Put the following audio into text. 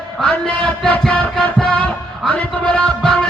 अन्याय अत्याचार करताल आणि तुम्हाला बांगड्या.